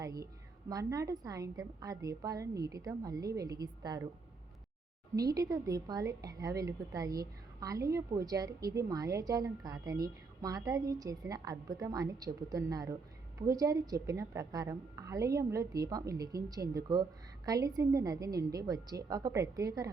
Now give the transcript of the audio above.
మర్నాడు సాయంత్రం ఆ దీపాలను నీటితో మళ్ళీ వెలిగిస్తారు. నీటితో దీపాలు ఎలా వెలుగుతాయి? ఆలయ పూజారి ఇది మాయాజాలం కాదని, మాతాజీ చేసిన అద్భుతం అని చెబుతున్నారు. పూజారి చెప్పిన ప్రకారం ఆలయంలో దీపం వెలిగించేందుకు కలిసింధు నది నుండి వచ్చే ఒక ప్రత్యేక.